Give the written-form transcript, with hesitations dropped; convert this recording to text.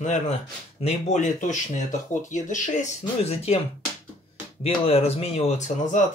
Наверное, наиболее точный это ход ед6. Ну и затем белые размениваются назад.